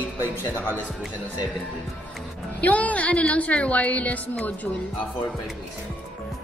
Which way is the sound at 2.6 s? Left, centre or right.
Left.